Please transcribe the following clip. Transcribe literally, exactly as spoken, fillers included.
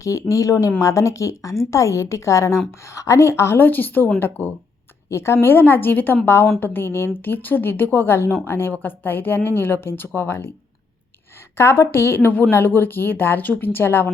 నీలోని మదనకి అంతా ఏంటి కారణం అని ఆలోచిస్తూ ఉండకు. ఇక మీద నా జీవితం బాగుంటుంది, నేను తీర్చిదిద్దుకోగలను అనే ఒక ధైర్యాన్ని నీలో పెంచుకోవాలి. కాబట్టి నువ్వు నలుగురికి దారి చూపించేలా.